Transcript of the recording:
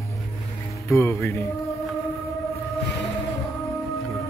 Buh ini.